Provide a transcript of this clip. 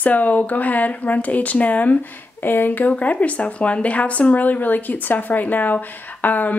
So go ahead, run to H&M and go grab yourself one. They have some really, really cute stuff right now.